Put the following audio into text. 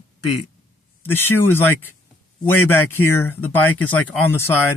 Feet. The shoe is like way back here. The bike is like on the side.